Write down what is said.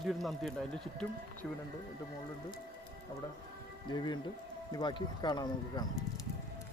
വലിയൊരു നന്ദിയുണ്ട്, അതിന്റെ ചുറ്റും ശിവനുണ്ട്, അതിന്റെ മുകളിലുണ്ട്, അവിടെ ദേവിയുണ്ട്. ഇനി ബാക്കി കാണാം, നമുക്ക് കാണാം.